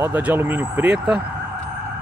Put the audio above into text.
Roda de alumínio preta.